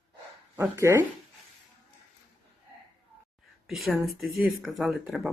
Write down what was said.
Окей. Після анестезії сказали, треба.